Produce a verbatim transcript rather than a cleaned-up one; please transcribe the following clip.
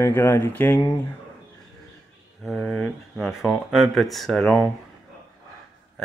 Un grand lit king. Euh, dans le fond, un petit salon.